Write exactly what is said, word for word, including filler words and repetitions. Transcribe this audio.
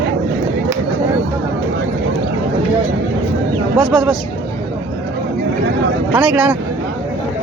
बस बस बस, आणा इकडे आणा.